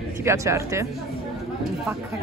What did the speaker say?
Ti piace Arte? Mi fa cagare.